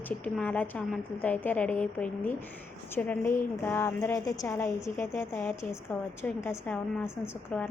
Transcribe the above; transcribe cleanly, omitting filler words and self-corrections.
చిట్టి మాల చామంతులతో అయితే రెడీ అయిపోయింది. చూడండి, ఇంకా అందరూ అయితే చాలా ఈజీగా అయితే తయారు చేసుకోవచ్చు. ఇంకా శ్రావణ మాసం శుక్రవారం.